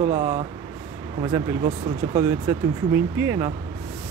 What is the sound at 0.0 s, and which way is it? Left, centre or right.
Speech, centre.